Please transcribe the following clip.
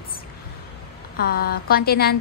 Continental.